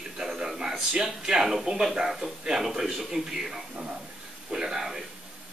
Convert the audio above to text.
dalla Dalmazia che hanno bombardato e hanno preso in pieno quella nave.